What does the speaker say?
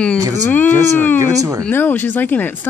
Give it to her. Give it to her. Give it to her. No, she's liking it. Stop.